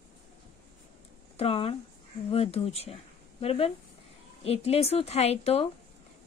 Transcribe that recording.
ત્રણ વધુ છે, બરાબર? એટલે શું થાય? તો